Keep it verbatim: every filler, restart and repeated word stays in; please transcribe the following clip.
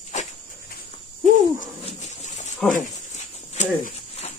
Hey.